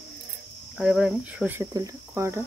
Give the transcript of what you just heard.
আর এবার আমি সর্ষের তেলটা কড়াটা।